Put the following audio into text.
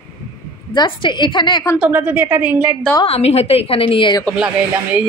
Just এখানে এখন তোমরা যদি একটা রিং লাইট দাও, আমি হয়তো এখানে নিয়ে এরকম লাগাইলাম, এই।